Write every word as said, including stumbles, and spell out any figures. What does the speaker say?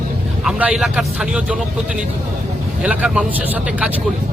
আমরা এলাকার স্থানীয় জনপ্রতিনিধি, এলাকার মানুষের সাথে কাজ করি।